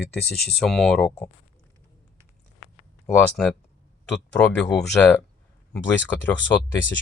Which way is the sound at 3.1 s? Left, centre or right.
Centre.